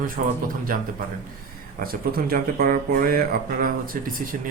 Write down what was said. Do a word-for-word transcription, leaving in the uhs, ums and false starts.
সবার প্রথম জানতে পারেন। আচ্ছা, প্রথম জানতে পারার পরে আপনারা হচ্ছে ডিসিশন।